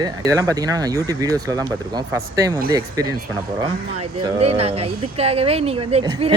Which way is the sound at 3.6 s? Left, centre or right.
Right.